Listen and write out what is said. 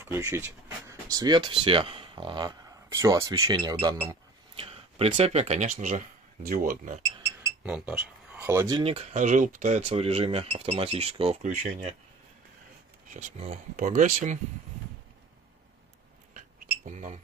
Включить свет, все освещение в данном прицепе, конечно же, диодное. Ну, вот наш холодильник ожил, пытается в режиме автоматического включения. Сейчас мы его погасим, чтобы он нам